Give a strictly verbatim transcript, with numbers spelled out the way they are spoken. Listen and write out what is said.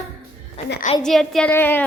અને આજે અત્યારે.